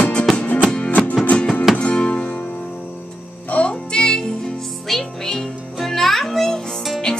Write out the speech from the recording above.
Old days leave me when I'm least.